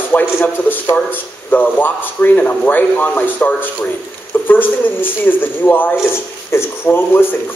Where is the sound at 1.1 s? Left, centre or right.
Left.